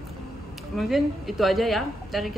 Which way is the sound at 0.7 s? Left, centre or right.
Centre.